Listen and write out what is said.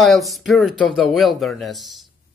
Spirit of the Wilderness.